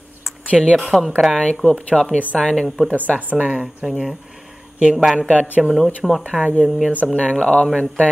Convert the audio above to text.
ជាលាភធំក្រៃគួរភ្ជាប់និស្ស័យនឹងពុទ្ធសាសនាឃើញទេយើងបានកើតជាមនុស្សឈ្មោះថាយើងមានសំណាងល្អមែនតើ។